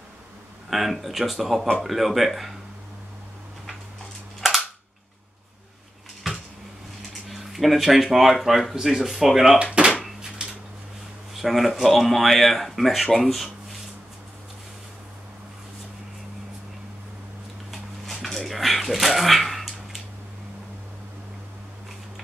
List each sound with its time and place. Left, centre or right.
0.7 s speech: centre
4.4 s cap gun: centre
6.2 s dishes: centre
7.2 s speech: centre
10.4 s a sound: right
11.3 s speech: centre
17.6 s a sound: centre